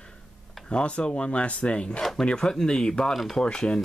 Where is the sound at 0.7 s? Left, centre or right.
Left.